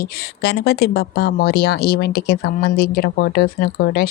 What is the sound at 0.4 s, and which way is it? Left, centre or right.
A woman's voice, left.